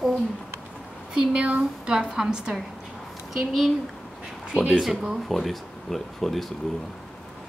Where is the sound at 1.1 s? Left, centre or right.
Centre.